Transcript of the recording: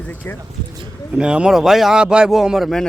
છે. અને અમારો ભાઈ, આ ભાઈ બહુ અમારો મહેનત.